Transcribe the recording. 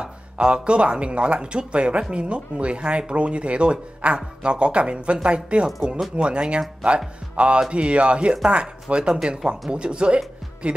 Cơ bản mình nói lại một chút về Redmi Note 12 Pro như thế thôi. À, nó có cảm biến vân tay tích hợp cùng nút nguồn nha anh em. Đấy. Thì hiện tại với tầm tiền khoảng 4,5 triệu thì.